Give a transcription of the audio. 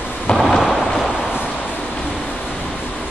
(no speech)